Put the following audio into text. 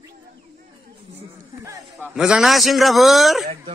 मोजां ना सेंग्राफोर?